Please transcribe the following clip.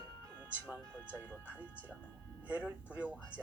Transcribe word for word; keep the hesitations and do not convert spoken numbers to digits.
음침한 골짜기로 다닐지라도 해를 두려워하지.